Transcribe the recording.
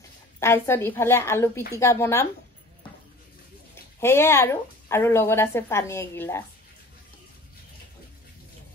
তাৰপিছত ইফালে আলু পিটিকা বনাম, সেয়ে আৰু লগত আছে পানী এগিলাচ।